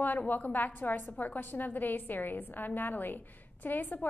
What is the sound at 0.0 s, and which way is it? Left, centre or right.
A woman's voice, left.